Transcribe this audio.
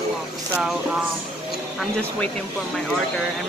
Walk. So I'm just waiting for my order. I'm